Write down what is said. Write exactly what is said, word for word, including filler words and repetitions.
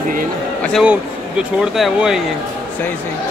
अच्छा वो जो छोड़ता है वो है ये। सही सही।